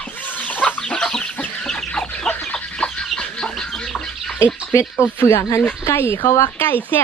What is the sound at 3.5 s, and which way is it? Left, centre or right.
Bird, centre.